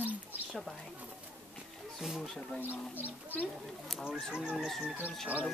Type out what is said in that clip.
ሸባይ። ስሙ ሸባይ ነው። አሁን ስሙ እነሱ የሚጠሩት ሸባይ።